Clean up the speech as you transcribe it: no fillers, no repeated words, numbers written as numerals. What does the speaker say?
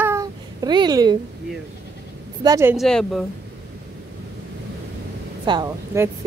Really? Yes. It's that enjoyable. Sawa, let's see.